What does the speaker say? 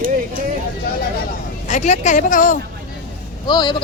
ऐकल्यात का? हे बघा हो, हो, हे बघा.